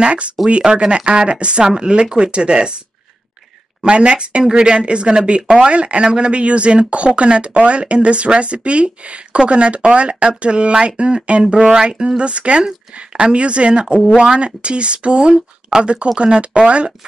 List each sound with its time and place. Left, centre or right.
0.0 s speech: right
3.8 s speech: right
12.2 s speech: right